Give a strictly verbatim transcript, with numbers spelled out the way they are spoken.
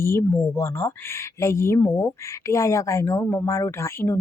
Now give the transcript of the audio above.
ရေးမိုပေါ့နော်လက်ရေးမိုတစ်ရာရာခိုင်နှုန်းမမတို့ဒါအင်ဒို။